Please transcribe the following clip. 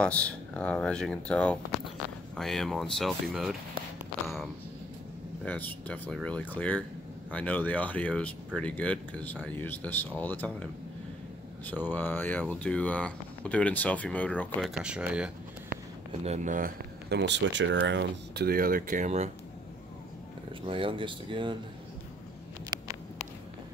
As you can tell, I am on selfie mode. Yeah, it's definitely really clear. I know the audio is pretty good because I use this all the time. So yeah, we'll do it in selfie mode real quick. I'll show you, and then we'll switch it around to the other camera. There's my youngest again.